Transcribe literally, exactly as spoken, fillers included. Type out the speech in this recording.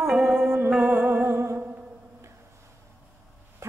の。